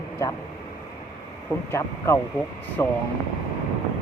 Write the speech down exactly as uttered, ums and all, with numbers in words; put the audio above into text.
จับ ผมจับเก้าหกสอง